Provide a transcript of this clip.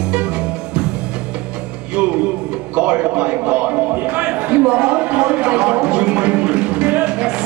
You called by God. You are all called by Not God. Human. Yes.